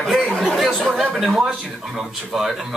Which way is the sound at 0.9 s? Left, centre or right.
Centre.